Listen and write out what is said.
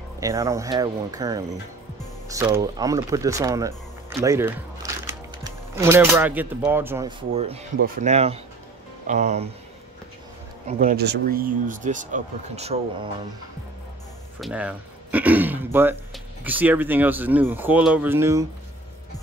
And I don't have one currently. So I'm gonna put this on later whenever I get the ball joint for it. But for now, I'm gonna just reuse this upper control arm for now. But you can see everything else is new. Coilover is new.